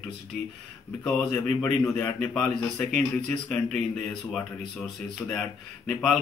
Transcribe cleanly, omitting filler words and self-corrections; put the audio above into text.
Electricity, because everybody know that Nepal is the second richest country in the water resources, so that Nepal.